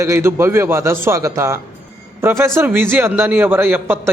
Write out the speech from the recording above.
ಇದು ಭವ್ಯವಾದ ಸ್ವಾಗತ. ಪ್ರೊಫೆಸರ್ ವಿಜಿ ಅಂದಾನಿಯವರ 75.